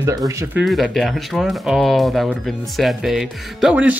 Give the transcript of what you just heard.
The Urshifu, that damaged one, oh, that would have been a sad day. Though it is